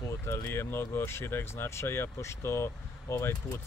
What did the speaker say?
Put, ali je mnogo šireg značaja, pošto ovaj put